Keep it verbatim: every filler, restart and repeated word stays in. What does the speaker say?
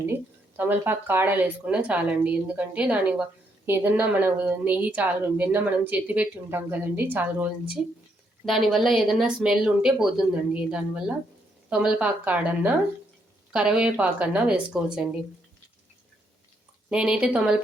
తమలపాకు కాడలు వేసుకున్నా చాలండి. ఎందుకంటే దాని ఏదన్నా మనం నెయ్యి చాలా వెన్న మనం చేతి పెట్టి ఉంటాం కదండి చాలా రోజుల నుంచి, దానివల్ల ఏదన్నా స్మెల్ ఉంటే పోతుందండి. దానివల్ల తమలపాకు కాడన్నా కరివేపాకన్నా వేసుకోవచ్చండి. నేనైతే తమలపాకు.